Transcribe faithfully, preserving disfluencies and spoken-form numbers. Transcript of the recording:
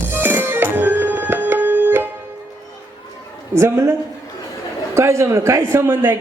जमलं? काय जमलं? काय संबंध आहे?